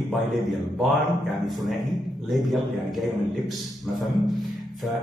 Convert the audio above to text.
Bilabial، bi يعني ثنائي، labial يعني جاية من lips مثلا.